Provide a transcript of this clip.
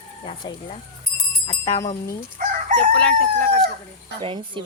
या साईडला. आता मम्मी. चपला चपला काढ तिकडे. फ्रेंड्स.